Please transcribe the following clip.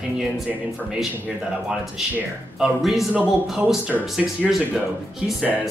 Opinions and information here that I wanted to share. A reasonable poster 6 years ago, he says,